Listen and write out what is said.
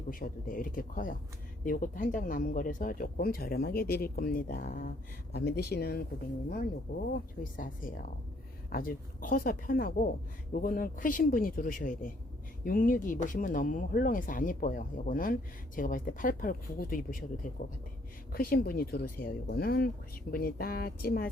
입으셔도 돼요. 이렇게 커요. 근데 요것도 한 장 남은 거라서 조금 저렴하게 드릴 겁니다. 마음에 드시는 고객님은 요거 초이스 하세요. 아주 커서 편하고 요거는 크신 분이 두르셔야 돼. 66이 입으시면 너무 헐렁해서 안 이뻐요. 요거는 제가 봤을 때 88, 99도 입으셔도 될 것 같아요. 크신 분이 두르세요. 요거는 크신 분이 딱 찌마.